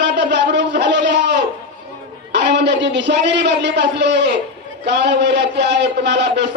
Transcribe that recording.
आता जागरूक झालेले आहोत आणि म्हणजे त्याची दिशा जरी बदलीत असले, काळ वैराची आहे तुम्हाला.